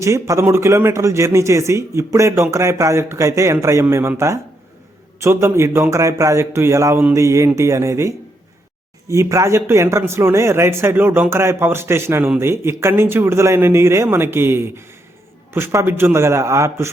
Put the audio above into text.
13 కిలోమీటర్లు జర్నీ చేసి ఇప్పుడే డొంకరాయి ప్రాజెక్టుకు అయితే ఎంటర్ అయ్యాం మేమంతా. చూద్దాం ఈ డొంకరాయి ప్రాజెక్టు ఎలా ఉంది ఏంటి అనేది. ఈ ప్రాజెక్టు ఎంట్రన్స్లోనే రైట్ సైడ్లో డొంకరాయి పవర్ స్టేషన్ అని ఉంది. ఇక్కడి నుంచి విడుదలైన నీరే మనకి పుష్ప బ్రిడ్జ్ ఉంది కదా, ఆ పుష్ప